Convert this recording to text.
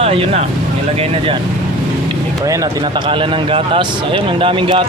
Ayun na, nilagay na dyan. Ito yan, tinatakalan ng gatas. Ayun, ang daming gatas.